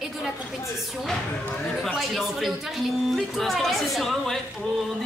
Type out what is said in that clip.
Et de la compétition. On le voit, il est sur les hauteurs, il est plutôt à l'aise. Assez serein, ouais. On